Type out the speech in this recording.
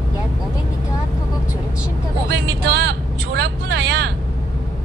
약 500m 앞 포곡 졸음 쉼터가 500m 앞 졸았구나야.